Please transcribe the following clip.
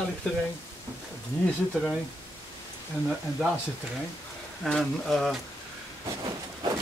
Ligt er een, hier zit er een en daar zit er een. En